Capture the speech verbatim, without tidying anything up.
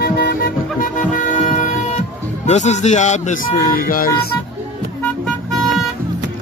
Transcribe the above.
This is the atmosphere, you guys.